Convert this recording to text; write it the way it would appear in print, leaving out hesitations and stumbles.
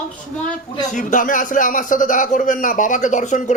শিবধামে আসলে আমার সাথে দেখা করবেন না, বাবাকে দর্শন করে।